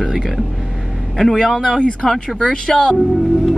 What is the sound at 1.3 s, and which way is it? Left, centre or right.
Speech, centre.